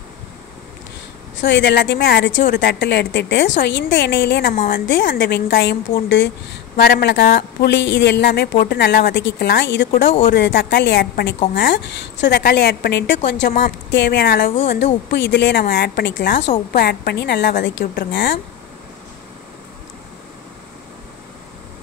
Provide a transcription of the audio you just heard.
So இது எல்லாத்தையுமே அரைச்சி ஒரு தட்டில் எடுத்துகிட்டு, ஸோ இந்த எண்ணெயிலே நம்ம வந்து அந்த வெங்காயம், பூண்டு, வரமிளகாய், புளி இது எல்லாமே போட்டு நல்லா வதக்கிக்கலாம். இது கூட ஒரு தக்காளி ஆட் பண்ணிக்கோங்க. ஸோ தக்காளி ஆட் பண்ணிவிட்டு கொஞ்சமாக தேவையான அளவு வந்து உப்பு இதிலே நம்ம ஆட் பண்ணிக்கலாம். ஸோ உப்பு ஆட் பண்ணி நல்லா வதக்கி விட்ருங்க.